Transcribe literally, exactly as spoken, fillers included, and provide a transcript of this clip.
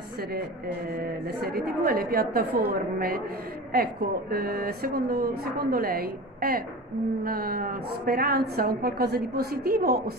Essere eh, le serie tivù e le piattaforme. Ecco, eh, secondo, secondo lei è una speranza, un qualcosa di positivo o